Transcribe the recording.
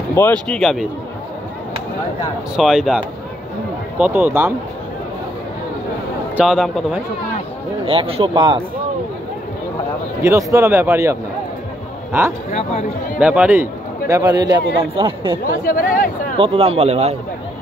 বয়স কি গাভীর? 6 দাঁত। কত দাম? চাওয়া দাম কত ভাই? 105। গৃহস্থ না ব্যাপারী আপনার? হ্যাঁ, ব্যাপারী। ব্যাপারী হলে এত দাম চা? কত দাম বলে ভাই?